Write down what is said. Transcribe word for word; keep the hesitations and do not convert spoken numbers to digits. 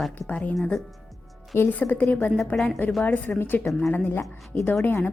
വർക്കി പറയുന്നത്. എലിസബത്തിനെ ബന്ധപ്പെടാൻ ഒരുപാട് ശ്രമിച്ചിട്ടും നടന്നില്ല. ഇതോടെയാണ്.